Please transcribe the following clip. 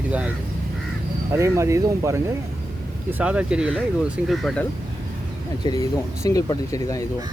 தான் இது. அதே மாதிரி இதுவும் பாருங்கள், இது சாதா செடியில் இது ஒரு சிங்கிள் பெட்டல் செடி. இதுவும் சிங்கிள் பெட்டல் செடி தான் இதுவும்.